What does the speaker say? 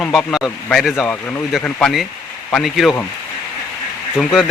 সম্ভব না বাইরে যাওয়া, কারণ ওই দেখেন পানি, পানি কীরকম জুম করে।